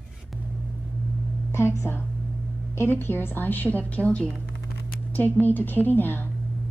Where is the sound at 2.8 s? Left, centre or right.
Left.